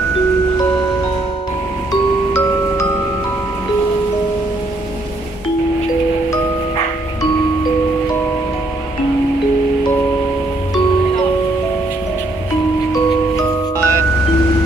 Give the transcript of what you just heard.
(no speech)